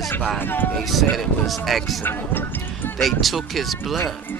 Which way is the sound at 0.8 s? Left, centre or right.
Centre.